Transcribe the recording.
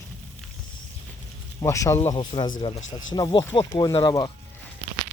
Maşallah olsun əziz qardaşlar. Şimdi vot-vot qoyunlara bax.